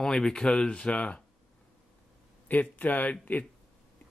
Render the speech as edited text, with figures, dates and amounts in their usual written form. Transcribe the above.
Only because it